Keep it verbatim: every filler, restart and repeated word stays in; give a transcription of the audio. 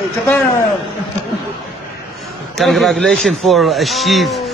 Japan. Congratulations for achieve.